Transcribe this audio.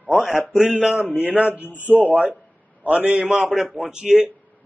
એપ્રિલના મેના દિવસો હોય અને એમાં આપણે પહોંચીએ.